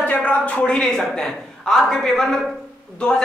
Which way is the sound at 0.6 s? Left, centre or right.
Centre.